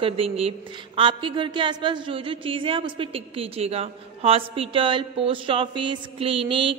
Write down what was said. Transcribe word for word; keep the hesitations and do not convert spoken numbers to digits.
कर देंगे। आपके घर के आसपास जो जो चीज़ें आप उस पर टिक कीजिएगा। Hospital, post office, clinic.